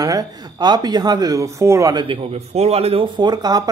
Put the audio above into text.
है। आप यहाँ से देखो, 4 वाले देखोगे, 4 वाले देखो, 4 कहाँ पर।